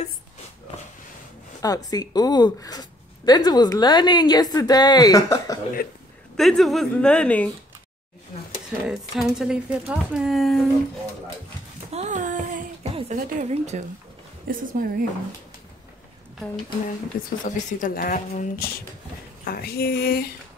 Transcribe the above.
Oh, see, ooh, Denzel was learning yesterday. Denzel was learning. So it's time to leave the apartment. Bye. Guys, did I do a room tour? This is my room. And then this was obviously the lounge out here.